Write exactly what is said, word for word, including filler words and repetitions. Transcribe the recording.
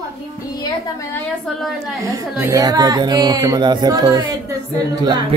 Y esta medalla solo la, se lo lleva que tenemos que mandar a hacer todo el tercer lugar.